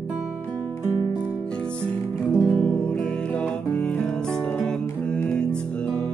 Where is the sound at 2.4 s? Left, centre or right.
Centre.